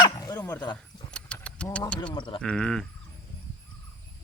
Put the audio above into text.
ഒരു ഉമ്മ എടുത്തടാ, ഒരു ഉമ്മ എടുത്തടാ.